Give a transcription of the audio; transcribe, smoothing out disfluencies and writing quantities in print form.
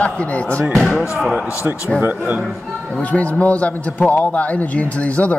It. And he goes for it, he sticks with it. And which means Mo's having to put all that energy into these other